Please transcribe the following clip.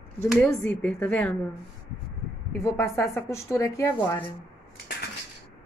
Do meu zíper, tá vendo? E vou passar essa costura aqui agora.